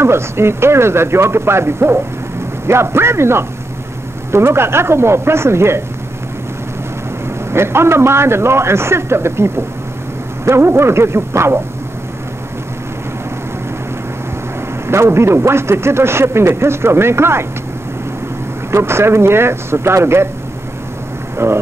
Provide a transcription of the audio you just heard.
Canvas in areas that you occupied before. You are brave enough to look at ECOMOG present here and undermine the law and safety of the people. Then who's going to give you power? That would be the worst dictatorship in the history of mankind. It took 7 years to try to get